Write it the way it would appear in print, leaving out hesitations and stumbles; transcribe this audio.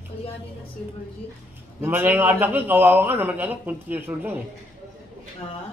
Kayanin na Silver G. Namatay yung anak ko, kawawa nga naman anak, 20 years old lang eh. Ha?